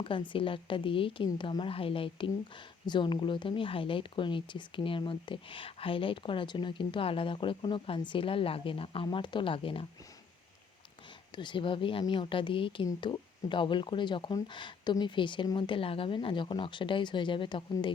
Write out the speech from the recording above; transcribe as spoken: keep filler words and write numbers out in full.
কনসিলারটা দিয়েই কিন্তু আমার হাইলাইটিং জোনগুলোতে আমি হাইলাইট করে নিচ্ছি স্কিনের মধ্যে। হাইলাইট করার জন্য কিন্তু আলাদা করে কোনো কনসিলার লাগে না, আমার তো লাগে না। তো সেভাবেই আমি ওটা দিয়েই কিন্তু ডবল করে যখন তুমি ফেসের মধ্যে লাগাবে না, যখন অক্সিডাইজ হয়ে যাবে তখন।